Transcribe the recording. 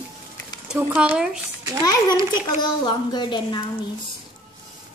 Two colors? Yeah. Mine's gonna take a little longer than Naomi's.